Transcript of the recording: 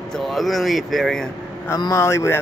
Dog relief area. Molly would have.